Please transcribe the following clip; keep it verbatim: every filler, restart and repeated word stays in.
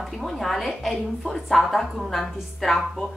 Matrimoniale è rinforzata con un antistrappo.